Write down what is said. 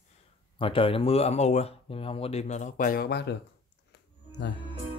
Ngoài trời nó mưa âm u đó, nên không có đem ra đó quay cho các bác được. Này.